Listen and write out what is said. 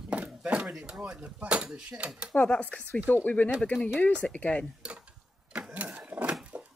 You buried it right in the back of the shed. Well, that's because we thought we were never going to use it again. Yeah.